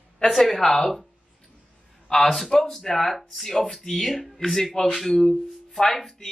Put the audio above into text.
Let's say we have, suppose that C of t is equal to 5t.